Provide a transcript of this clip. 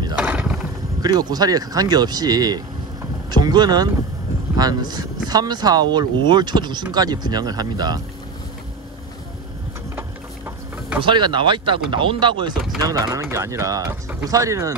그리고 고사리에 관계없이 종근은 한 3, 4월, 5월 초중순까지 분양을 합니다. 고사리가 나와 있다고 나온다고 해서 분양을 안 하는 게 아니라 고사리는